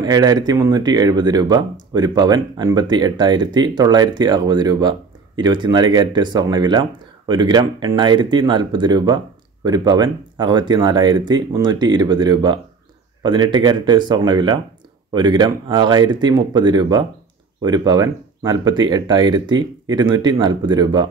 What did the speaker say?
7370 രൂപ, ഒരു പവൻ 58,960 രൂപ. 24 ക്യാരറ്റ് സ്വർണ്ണവില ഒരു ഗ്രാം 8040 രൂപ, ഒരു പവൻ 64,320 രൂപ. 18 ക്യാരറ്റ് സ്വർണ്ണവില ഒരു ഗ്രാം 6030 രൂപ, ഒരു പവൻ 48,240 രൂപ.